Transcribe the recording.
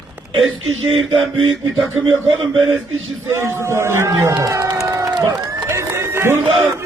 Eskişehir'den büyük bir takım yok oğlum, ben Eskişehirsporluyum diyordu. Bak, burada.